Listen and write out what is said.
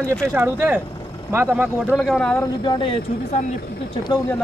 అని చెప్పేసి అడిగితే మాకు వడ్రోళ్ళకి ఏమైనా ఆధారం చూపించాలంటే చూపిస్తానని చెప్పి ఉంది.